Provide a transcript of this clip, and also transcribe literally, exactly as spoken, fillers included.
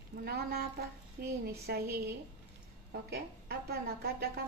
Mnaona hapa, hii ni sahihi. Okay, hapa nakata kama.